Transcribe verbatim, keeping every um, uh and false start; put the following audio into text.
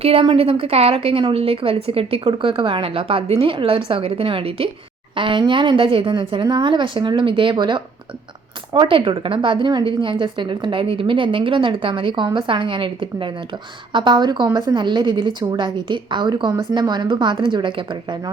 ഇടാൻ വേണ്ടി നമുക്ക് കയറൊക്കെ ഇങ്ങനെ ഉള്ളിലേക്ക് വലിച്ച് കെട്ടിക്കൊടുക്കുകയൊക്കെ വേണമല്ലോ. അപ്പോൾ അതിന് ഉള്ള ഒരു സൗകര്യത്തിന് വേണ്ടിയിട്ട് ഞാൻ എന്താ ചെയ്തതെന്ന് വെച്ചാൽ നാല് വശങ്ങളിലും ഇതേപോലെ ഓട്ടയിട്ട് കൊടുക്കണം. അപ്പോൾ അതിന് വേണ്ടിയിട്ട് ഞാൻ ജസ്റ്റ് എന്റെ അടുത്തുണ്ടായിരുന്ന ഇരുമ്പിന്റെ എന്തെങ്കിലും ഒന്ന് എടുത്താൽ മതി. കോമ്പസാണ് ഞാൻ എടുത്തിട്ടുണ്ടായിരുന്നത് കേട്ടോ. അപ്പോൾ ആ ഒരു കോമ്പസ് നല്ല രീതിയിൽ ചൂടാക്കിയിട്ട് ആ ഒരു കോമ്പസിന്റെ മുനമ്പ് മാത്രം ചൂടാക്കിയാൽ പോരാ.